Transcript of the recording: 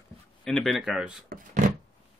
In the bin it goes.